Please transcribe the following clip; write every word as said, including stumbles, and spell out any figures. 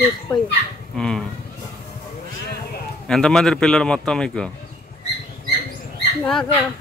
తీసుకుపోయింది. ఉమ్. ఎంతమంది పిల్లలు మొత్తం మీకు? నాకు.